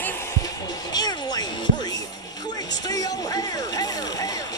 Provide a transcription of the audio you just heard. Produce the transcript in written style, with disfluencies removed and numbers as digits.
In lane 3, Christy O'Hare.